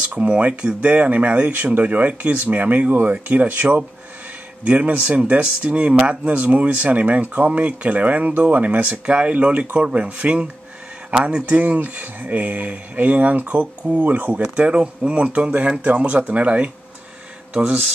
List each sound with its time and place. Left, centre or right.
0.2 s speech: right
4.6 s speech: right
9.0 s speech: right
14.4 s speech: right